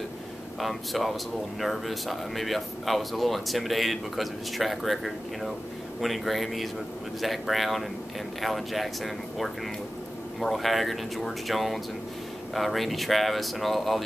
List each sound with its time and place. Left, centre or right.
0.6 s speech: centre